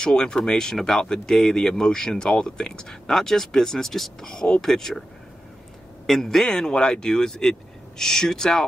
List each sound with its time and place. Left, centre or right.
0.0 s speech: centre
6.0 s speech: centre